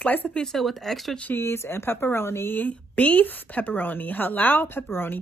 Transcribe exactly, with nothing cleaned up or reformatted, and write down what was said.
Slice of pizza with extra cheese and pepperoni, beef pepperoni, halal pepperoni.